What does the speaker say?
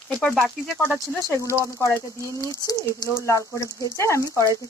এরপর বাকি যে কটা ছিল সেগুলো আমি কড়াইতে দিয়ে নিয়েছি। এগুলো লাল করে ভেজে আমি কড়াই থেকে।